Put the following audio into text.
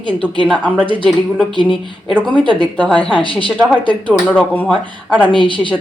কিন্তু কেনা, আমরা যে জেলিগুলো কিনি এরকমই তো দেখতে হয়। হ্যাঁ, শিশিটা হয়তো একটু অন্যরকম হয়, আর আমি এই শিশিতে।